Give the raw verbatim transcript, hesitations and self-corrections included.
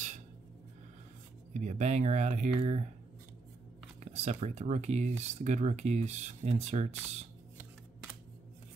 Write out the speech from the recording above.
Maybe a banger out of here. Gonna separate the rookies, the good rookies, inserts.